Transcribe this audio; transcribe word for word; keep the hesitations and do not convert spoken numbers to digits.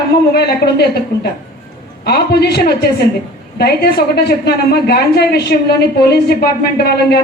అమ్మ మొబైల్ ఎక్కడుందో ఎత్తుక్కుంటా, ఆ పొజిషన్ వచ్చేసింది. దయచేసి ఒకటే చెప్తున్నానమ్మా, గాంజాయి విషయంలోని పోలీస్ డిపార్ట్మెంట్ వాళ్ళని.